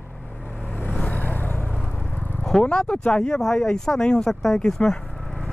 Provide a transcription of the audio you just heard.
होना तो चाहिए भाई, ऐसा नहीं हो सकता है कि इसमें।